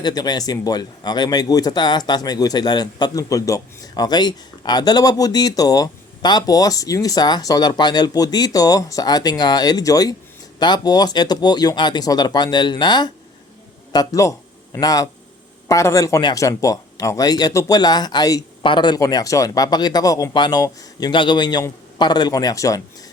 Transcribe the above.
Ito yung kanyang symbol. Okay, may guhit sa taas, tapos may guhit sa ilalim. Tatlong tuldok. Okay? Dalawa po dito. Tapos, yung isa, solar panel po dito sa ating Elejoy. Tapos, ito po yung ating solar panel na tatlo na parallel connection po. Okay? Ito pala ay parallel connection. Papakita ko kung paano yung gagawin yung parallel connection.